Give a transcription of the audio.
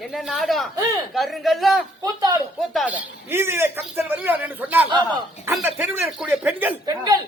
என்ன நாடும்? கருங்கல்லும் கூத்தாடும். கூத்தாடும். வீதியிலே கம்சன் வருகிறார் என்று சொன்னால் அந்த தெருவில் இருக்கக்கூடிய பெண்கள் பெண்கள்.